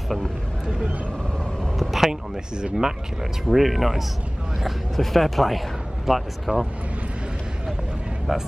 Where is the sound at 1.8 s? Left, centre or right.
Centre.